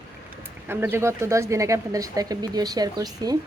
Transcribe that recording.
আমরা যে গত 10 দিন আগে আপনাদের সাথে একটা ভিডিও শেয়ার করছি।